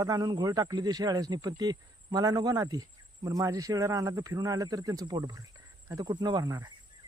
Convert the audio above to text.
आणून घोळ टाकली ते शेळ्यासनी, पण ती मला नको ना ती. पण माझी शेळ्या रानात फिरून आल्या तर त्यांचं पोट भरेल, नाही तर कुठनं भरणार आहे.